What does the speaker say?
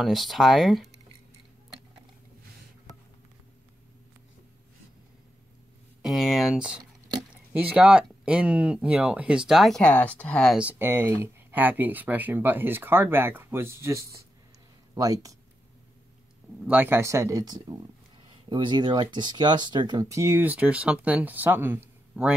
On his tire. And he's got in, you know, his diecast has a happy expression, but his cardback was just like I said, it was either like disgust or confused or something. Something.